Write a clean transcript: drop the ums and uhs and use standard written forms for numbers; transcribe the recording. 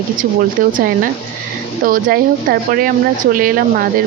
কিছু বলতেও চায় না। তো যাই হোক, তারপরে আমরা চলে এলাম মাদের।